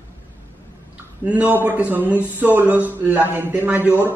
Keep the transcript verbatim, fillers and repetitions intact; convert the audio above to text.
No, porque son muy solos la gente mayor.